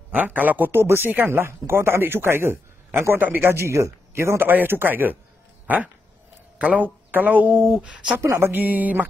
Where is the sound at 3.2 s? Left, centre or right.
Right.